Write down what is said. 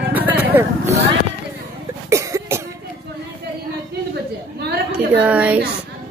Oke guys.